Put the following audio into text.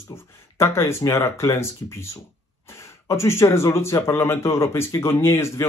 Taka jest miara klęski PiSu. Oczywiście rezolucja Parlamentu Europejskiego nie jest